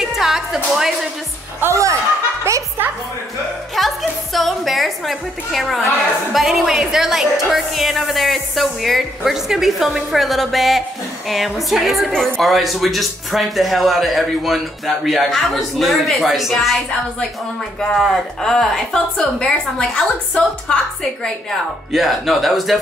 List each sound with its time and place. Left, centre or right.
0.0 s a woman's voice: centre
1.6 s a woman's voice: right
3.7 s music: centre
6.3 s a woman's voice: centre